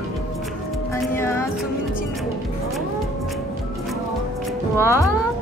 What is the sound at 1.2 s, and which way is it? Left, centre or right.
Music, centre.